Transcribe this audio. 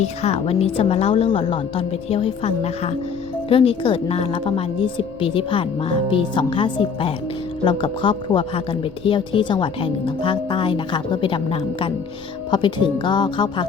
ค่ะ วันนี้จะมาเล่าเรื่องหลอนๆตอนไปเที่ยวให้ฟังนะคะ เรื่องนี้เกิดนานแล้วประมาณ 20 ปีที่ผ่านมาปี 2548 เรากับครอบครัวพากันไปเที่ยวที่จังหวัดแห่งหนึ่งทางภาคใต้นะคะ เพื่อไปดำน้ำกัน พอไปถึงก็เข้าพัก